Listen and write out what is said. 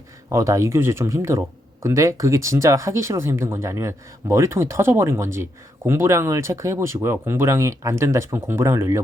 나 이 교재 좀 힘들어. 근데 그게 진짜 하기 싫어서 힘든 건지 아니면 머리통이 터져버린 건지 공부량을 체크해 보시고요. 공부량이 안 된다 싶으면 공부량을 늘려.